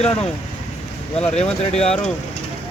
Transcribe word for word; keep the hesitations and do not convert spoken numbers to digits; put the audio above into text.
ఇవాళ రేవంత్ రెడ్డి గారు.